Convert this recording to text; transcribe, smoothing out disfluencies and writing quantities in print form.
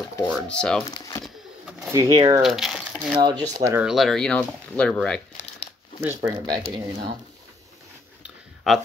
Record. So if you hear, you know, just let her, you know, let her back. Just bring her back in here, you know.